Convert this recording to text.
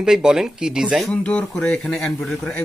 ভাই বলেন কি ডিজাইন? সুন্দর করে এখানে এমব্রয়ডারি করে।